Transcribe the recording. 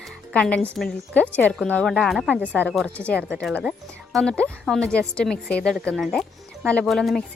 Contents milk ചേർക്കുന്നത് കൊണ്ടാണ് പഞ്ചസാര കുറച്ച് ചേർത്തിട്ടുള്ളത്. എന്നിട്ട് ഒന്ന് ജസ്റ്റ് മിക്സ് ചെയ്തെടുക്കുന്നുണ്ട്. നല്ലപോലെ ഒന്ന് മിക്സ്.